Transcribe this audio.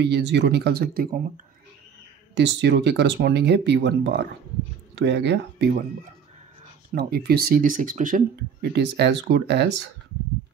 ये ज़ीरो निकाल सकते हैं common, this zero के करस्पॉन्डिंग है P1 बार, तो ये आ गया P1 bar. Now if you see this expression, it is as good as.